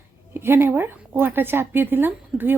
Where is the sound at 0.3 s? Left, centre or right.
Right.